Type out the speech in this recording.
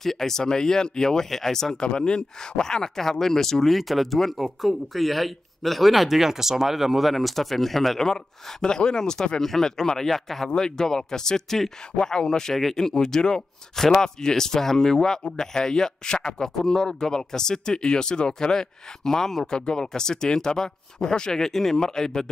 Ay sameeyeen iyo wixii aysan qabanin. Waxaana ka hadlay mas-uuliyiin kala duwan oo kow uu ka yahay madaxweynaha deegaanka Soomaalida, Mudane Mustafa Maxamed Cumar. Madaxweyne Mustafa Maxamed Cumar ayaa ka hadlay gobolka City, waxa uuna sheegay in uu jiro khilaaf iyo isfahmiwaa u dhexeeya shacabka ku nool gobolka City iyo sidoo kale maamulka gobolka City intaba. Wuxuu sheegay inay mar ay.